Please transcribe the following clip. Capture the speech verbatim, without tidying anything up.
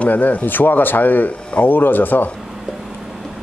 보면은 이 조화가 잘 어우러져서.